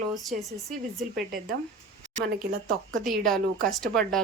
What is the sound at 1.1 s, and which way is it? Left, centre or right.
Speech, right.